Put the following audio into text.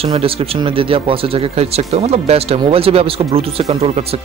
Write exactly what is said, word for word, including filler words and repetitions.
में डिस्क्रिप्शन में दे दिया, आप वहाँ से जाके खरीद सकते हो। मतलब बेस्ट है, मोबाइल से भी आप इसको ब्लूटूथ से कंट्रोल कर सकते हो।